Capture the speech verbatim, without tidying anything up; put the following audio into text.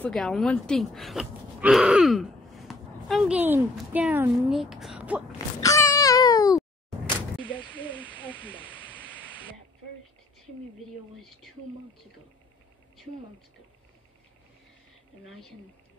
Forgot one thing. I'm getting down, Nick. What? Ow! That's what I'm talking about. That first Timmy video was two months ago. Two months ago. And I can.